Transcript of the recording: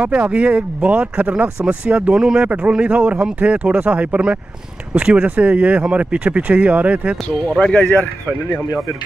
यहाँ पे आ गई है एक बहुत खतरनाक समस्या, दोनों में पेट्रोल नहीं था और हम थे थोड़ा सा हाइपर में, उसकी वजह से ये हमारे पीछे पीछे ही आ रहे थे। So alright guys यार, फाइनली हम यहाँ पे।